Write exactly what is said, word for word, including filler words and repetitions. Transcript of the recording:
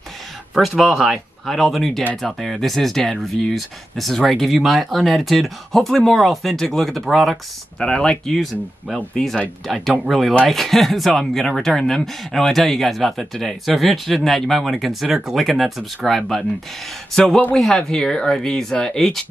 First of all, hi. Hi to all the new dads out there. This is Dad Reviews. This is where I give you my unedited, hopefully more authentic look at the products that I like use, and well, these I, I don't really like, so I'm gonna return them, and I wanna tell you guys about that today. So if you're interested in that, you might wanna consider clicking that subscribe button. So what we have here are these uh, H